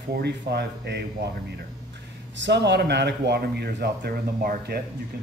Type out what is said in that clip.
45A water meter. Some automatic water meters out there in the market, you can